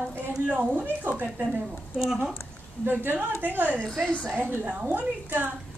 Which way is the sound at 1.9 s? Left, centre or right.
Centre.